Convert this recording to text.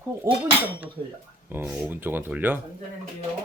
그 5분 정도 돌려. 5분 동안 돌려? 전자레인지요.